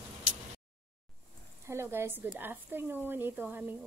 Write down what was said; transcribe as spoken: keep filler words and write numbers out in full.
Hello guys, good afternoon. Ito ang aming